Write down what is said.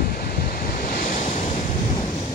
(no speech)